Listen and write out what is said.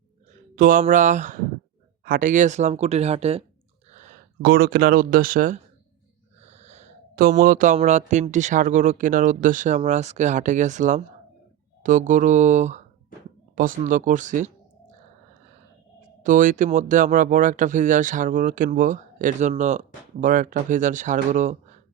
তো আমরা হাটে গিয়েছিলাম কুটির হাটে গরু কেনার উদ্দেশ্যে। তো মূলত আমরা তিনটি ষাঁড় গরু কেনার উদ্দেশ্যে আমরা আজকে হাটে গিয়েছিলাম। তো গরু পছন্দ করছি। তো ইতিমধ্যে আমরা বড় একটা ফ্রিজিয়ান ষাঁড় গরু কিনবো, এর জন্য বড় একটা ফ্রিজিয়ান ষাঁড় গরু।